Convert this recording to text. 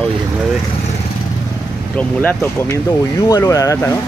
19. Con mulato comiendo buñuelo la lata, ¿no?